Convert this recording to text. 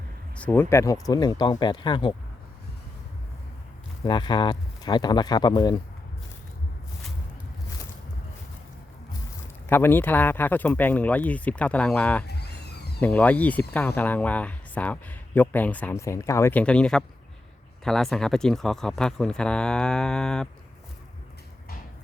08601ตอง856 ราคาขายตามราคาประเมิน ครับวันนี้ธาราพาเข้าชมแปลง 129 ตารางวา 129 ตารางวาสาวยกแปลง 309,000ไว้เพียงเท่านี้นะครับธาราสังหาประจินขอขอบพระคุณครับ